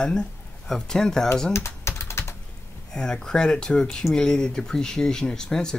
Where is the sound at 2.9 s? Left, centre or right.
Centre.